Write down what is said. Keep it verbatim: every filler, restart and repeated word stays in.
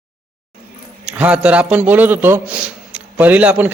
हा, तर आपण बोलत होतो परीला आपण.